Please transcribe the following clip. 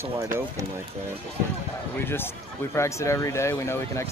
Wide open like that. We practice it every day. We know we can execute.